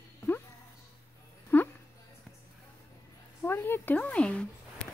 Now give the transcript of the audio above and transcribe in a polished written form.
What are you doing?